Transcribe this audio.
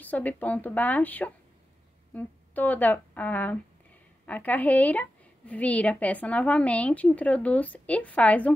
Sobre ponto baixo em toda a carreira, vira a peça novamente, introduz e faz um